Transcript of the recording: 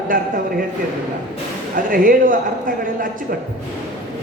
ಅರ್ಥ ಅವರು ಹೇಳ್ತಿರಲಿಲ್ಲ, ಆದರೆ ಹೇಳುವ ಅರ್ಥಗಳೆಲ್ಲ ಅಚ್ಚುಕಟ್ಟು.